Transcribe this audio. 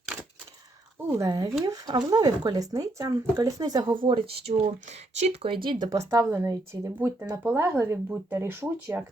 У левів, а в левів колісниця. Колісниця говорить, що чітко йдіть до поставленої цілі. Будьте наполегливі, будьте рішучі,